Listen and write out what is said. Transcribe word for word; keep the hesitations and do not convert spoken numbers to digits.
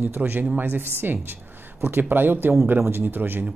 Nitrogênio mais eficiente. Porque para eu ter um grama de nitrogênio